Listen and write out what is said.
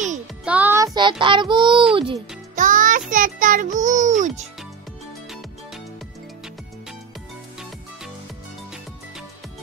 त से तरबूज। त से तरबूज।